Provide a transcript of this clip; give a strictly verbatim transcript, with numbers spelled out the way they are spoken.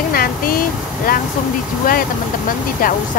Nanti langsung dijual ya teman-teman, tidak usah.